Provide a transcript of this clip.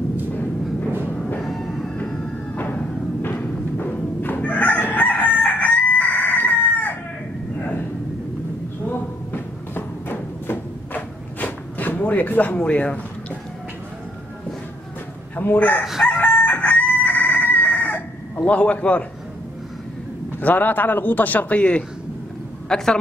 شو؟ حمورية، كله حمورية، حمورية. الله أكبر. غارات على الغوطة الشرقية أكثر.